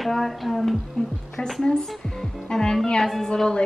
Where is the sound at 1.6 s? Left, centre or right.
Centre.